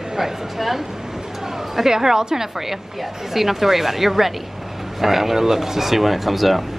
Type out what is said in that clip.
Right, so turn. Okay, here, I'll turn it for you. Yeah, so you don't have to worry about it. You're ready. All right, I'm going to look to see when it comes out.